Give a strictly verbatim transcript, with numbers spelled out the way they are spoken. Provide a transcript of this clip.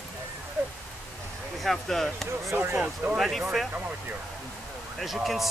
We have the so-called kadife. As you can